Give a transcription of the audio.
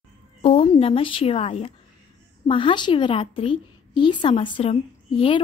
ఓం నమ శివాయ. మహాశివరాత్రి ఈ సంవత్సరం ఏ